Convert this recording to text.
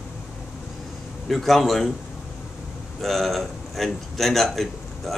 New Cumberland, and then I